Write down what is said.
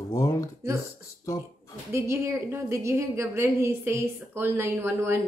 World is stop. Did you hear? No, did you hear Gabriel? He says call 911.